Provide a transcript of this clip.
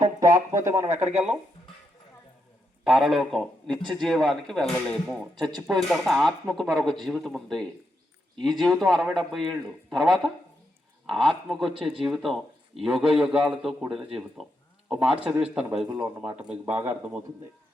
పోకపోతే మనం ఎక్కడికి వెళ్ళాం? పరలోకం, నిత్య జీవానికి వెళ్ళలేము. చచ్చిపోయిన తర్వాత ఆత్మకు మరొక జీవితం ఉంది. ఈ జీవితం 60-70 ఏళ్ళు, తర్వాత ఆత్మకు వచ్చే జీవితం యుగ యుగాలతో కూడిన జీవితం. ఒక మాట చదివిస్తాను, బైబిల్లో ఉన్న మాట మీకు బాగా అర్థమవుతుంది.